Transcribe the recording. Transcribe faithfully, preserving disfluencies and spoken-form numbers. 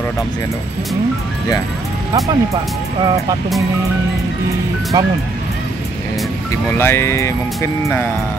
Norodom Sihanouk. Hmm. Ya. Kapan nih Pak eh, patung ini dibangun? Eh, dimulai mungkin.